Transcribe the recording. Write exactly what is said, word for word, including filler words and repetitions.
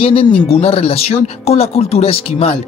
Tienen ninguna relación con la cultura esquimal.